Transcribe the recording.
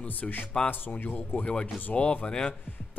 No seu espaço onde ocorreu a desova, né?